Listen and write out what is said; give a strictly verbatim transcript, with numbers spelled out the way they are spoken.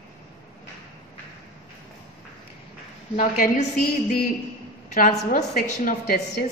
Now can you see the transverse section of testis?